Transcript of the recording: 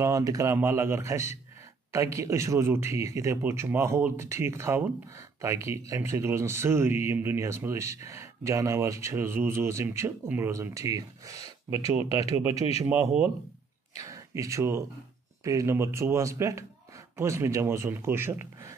تہِ کران مَل اگر کھسہِ، تاکہِ أسۍ روزو ٹھیٖک۔ یِتھَے پٲٹھۍ چھُ ماحول تہِ ٹھیٖک تھاوُن، تاکہِ اَمہِ سۭتۍ روزَن سٲری یِم دُنیاہَس منٛز أسۍ جاناوار چھِ، زُو زٲژ یِم چھِ، یِم روزَن ٹھیٖک۔ بچو، ٹاٹھیو بچو، یہِ چھُ ماحول، یہِ چھُ پیج نمبر 24 پٮ۪ٹھ، پٲنٛژمہِ جمٲژ ہُنٛد کٲشُر۔